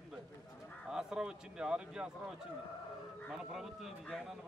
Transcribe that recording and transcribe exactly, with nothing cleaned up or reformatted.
ఆసరా వచ్చింది, ఆరోగ్య ఆసరా వచ్చింది. మన ప్రభుత్వం ఇది జగనన్న.